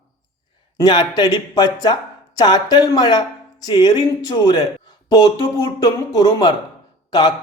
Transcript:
ഞാറ്റടിപ്പച്ച ചാറ്റൽ മഴ ചേറിൻ ചൂര് പോത്തുപൂട്ടും കുറുമർ.